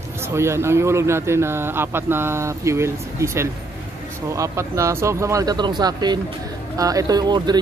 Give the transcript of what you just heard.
So yan, ang ihulog natin na apat na fuel diesel. So apat na, so sa mga nagtatanong sa akin, ito yung order.